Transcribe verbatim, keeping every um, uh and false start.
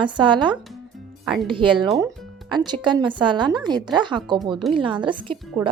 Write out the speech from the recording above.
Masala and yellow and chicken ಮಸಾಲಾನ ಇದ್ದರೆ ಹಾಕ್ಕೋಬೋದು, ಇಲ್ಲಾಂದರೆ ಸ್ಕಿಪ್ ಕೂಡ.